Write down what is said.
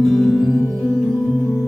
(no speech)